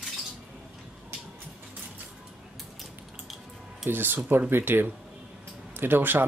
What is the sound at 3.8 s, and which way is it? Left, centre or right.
Speech, right.